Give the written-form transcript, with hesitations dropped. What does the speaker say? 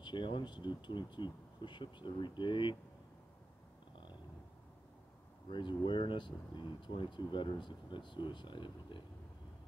Challenge to do 22 push-ups every day. Raise awareness of the 22 veterans that commit suicide every day.